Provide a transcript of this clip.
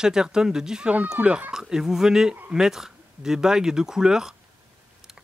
Chatterton de différentes couleurs et vous venez mettre des bagues de couleurs.